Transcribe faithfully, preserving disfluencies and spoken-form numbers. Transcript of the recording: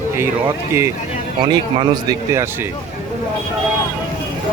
এই রথকে অনেক মানুষ দেখতে আসে।